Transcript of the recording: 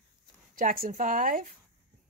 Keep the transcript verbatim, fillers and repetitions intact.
Jackson five.